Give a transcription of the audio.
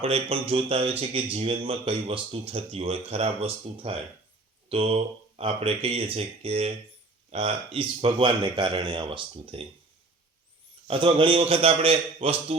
આપણે પણ જોતા હોઈએ છીએ કે જીવનમાં કઈ વસ્તુ થતી હોય, ખરાબ વસ્તુ થાય તો આપણે કહીએ છીએ કે આ ભગવાનને કારણે આ વસ્તુ થઈ. અથવા ઘણી વખત આપણે વસ્તુ.